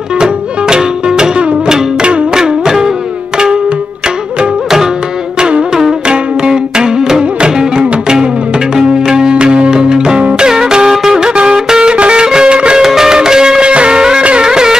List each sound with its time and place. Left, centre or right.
0.2 s music: centre
2.3 s music: centre
6.0 s music: centre
12.8 s music: centre